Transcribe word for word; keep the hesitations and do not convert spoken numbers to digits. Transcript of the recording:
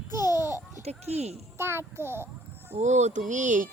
এটা কি? ও, তুমি এই।